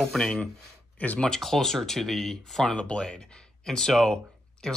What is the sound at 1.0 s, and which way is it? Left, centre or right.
Speech, left.